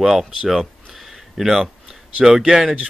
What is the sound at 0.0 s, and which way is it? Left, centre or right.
Speech, centre.